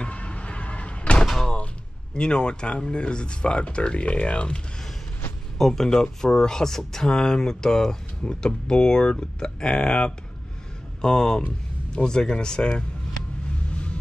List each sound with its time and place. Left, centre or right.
0.0 s vehicle: left
1.2 s door: centre
2.1 s speech: left
5.7 s speech: centre